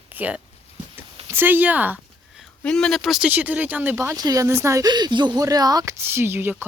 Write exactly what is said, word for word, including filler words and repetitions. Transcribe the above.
Це я. Він мене просто чотири дня не бачив, я не знаю його реакцію, яка.